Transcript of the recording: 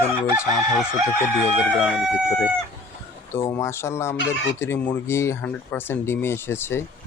রয়েছে 1800 থেকে 2000 গ্রামের ভিতরে। তো মাশাআল্লাহ আমাদের প্রতিটি মুরগি 100% ডিমে এসেছে।